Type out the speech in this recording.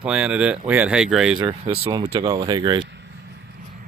Planted it. We had hay grazer. This one we took all the hay grazer.